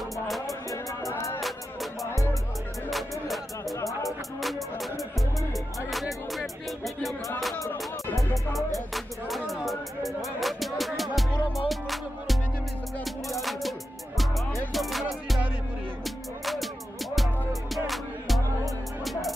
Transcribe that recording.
पूरा माहौल, पूरा बीजेपी सरकार पूरी आ रही, फुल 115 सीट आ रही पूरी।